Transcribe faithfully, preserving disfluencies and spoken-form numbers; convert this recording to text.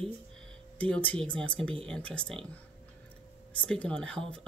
D O T exams can be interesting. Speaking on the health.